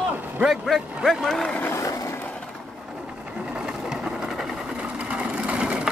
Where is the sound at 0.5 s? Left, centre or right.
Centre.